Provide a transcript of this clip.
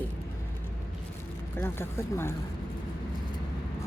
กำลังจะขึ้นมา